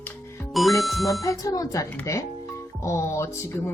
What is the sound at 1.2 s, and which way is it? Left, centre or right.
Speech, left.